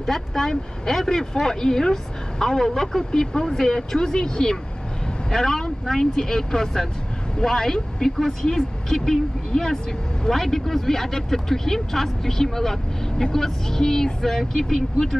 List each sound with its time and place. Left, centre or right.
0.0 s speech: centre